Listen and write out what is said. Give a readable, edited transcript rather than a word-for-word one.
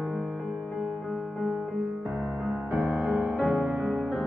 (no speech)